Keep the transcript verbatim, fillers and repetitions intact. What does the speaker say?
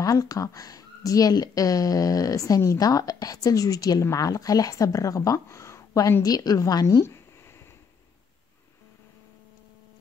معلقه ديال آه سنيده حتى لجوج ديال المعالق على حسب الرغبة، وعندي ال vanille.